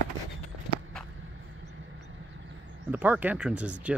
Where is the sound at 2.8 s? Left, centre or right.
Centre.